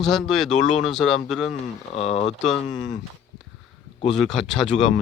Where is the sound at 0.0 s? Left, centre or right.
Centre.